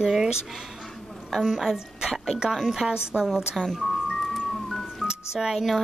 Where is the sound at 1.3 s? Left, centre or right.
Centre.